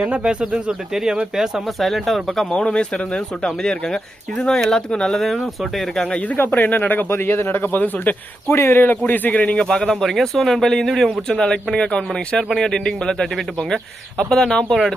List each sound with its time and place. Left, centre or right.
0.0 s speech: right
0.5 s speech: centre
2.5 s speech: centre
6.1 s speech: left
8.4 s speech: left
9.6 s speech: centre